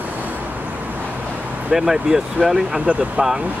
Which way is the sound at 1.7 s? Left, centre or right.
Centre.